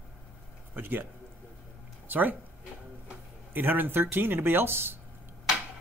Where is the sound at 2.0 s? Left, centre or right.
Right.